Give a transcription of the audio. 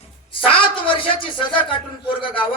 7 वर्षाची सजा काटून पोरग गावा.